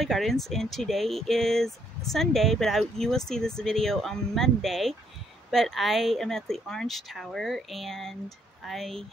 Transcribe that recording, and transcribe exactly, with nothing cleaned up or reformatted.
Gardens, and today is Sunday, but I, you will see this video on Monday. But I am at the Orange Tower, and I